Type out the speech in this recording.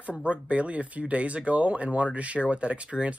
From Brooke Bailey a few days ago and wanted to share what that experience